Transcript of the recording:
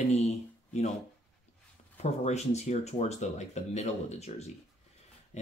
Any, you know, perforations here towards the middle of the jersey.